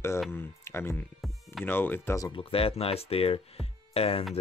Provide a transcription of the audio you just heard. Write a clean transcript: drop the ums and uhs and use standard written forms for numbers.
I mean, you know, it doesn't look that nice there. And